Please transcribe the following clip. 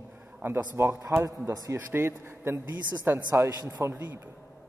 An das Wort halten, das hier steht, denn dies ist ein Zeichen von Liebe.